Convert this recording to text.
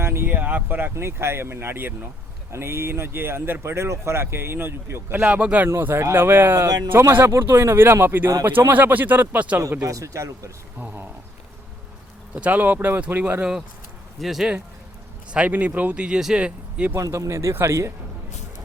એ આ ખોરાક નહીં ખાય અમે નાળિયેરનો, અને એનો જે અંદર પડેલો ખોરાક છે એનો જ ઉપયોગ કરે. એટલે આ બગાડ ન થાય, એટલે હવે હા, બગાડ ન થાય. ચોમાસા પૂરતો એને વિરામ આપી દેવાનો, પછી ચોમાસા પછી તરત પાછું ચાલુ કરી દેવાનું. પાછું ચાલુ કરશે. હા, તો ચાલો આપણે હવે થોડી વાર જે છે સાહેબની પ્રવૃત્તિ જે છે એ પણ તમને દેખાડીએ.